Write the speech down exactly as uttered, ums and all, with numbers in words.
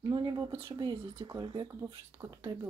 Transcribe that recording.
No nie było potrzeby jeździć gdziekolwiek, bo wszystko tutaj było.